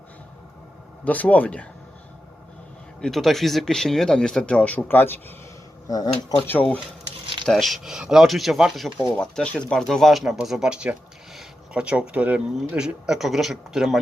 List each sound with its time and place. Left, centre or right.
1.0 s speech: centre
3.0 s speech: centre; by 5.2 s left
5.9 s speech: left
6.4 s speech: left
7.4 s speech: centre
9.1 s speech: centre